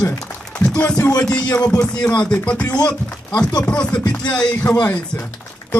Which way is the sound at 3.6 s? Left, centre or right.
Centre.